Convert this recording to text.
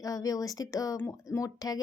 व्यवस्थित मोठ्या.